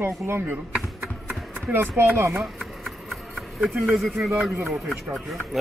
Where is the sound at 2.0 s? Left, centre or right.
Right.